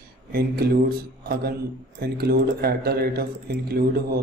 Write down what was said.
Includes, अगर include @include हो।